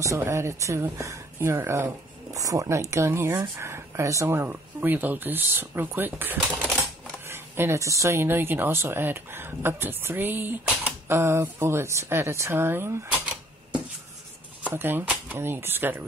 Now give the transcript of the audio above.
Also add it to your Fortnite gun here. Alright, so I'm going to reload this real quick. And just so you know, you can also add up to 3 bullets at a time. Okay, and then you just got to